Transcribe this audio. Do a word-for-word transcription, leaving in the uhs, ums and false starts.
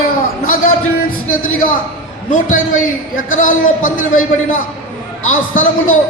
Nagarjuna university ఎదురుగా నూట ఇరవై ఎకరాల్లో పందిరి వేయబడిన ఆ స్థలములో.